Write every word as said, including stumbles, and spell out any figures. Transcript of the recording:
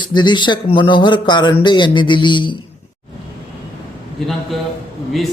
निरीक्षक मनोहर कारंडे यांनी दिली. दिनांक वीस.